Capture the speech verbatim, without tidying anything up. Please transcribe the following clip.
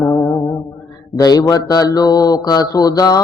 దైవతలోక Sudha.